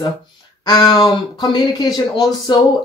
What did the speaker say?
Communication also.